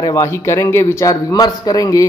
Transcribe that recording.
कार्यवाही करेंगे, विचार विमर्श करेंगे।